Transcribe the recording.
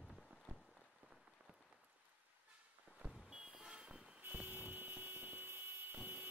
(no speech)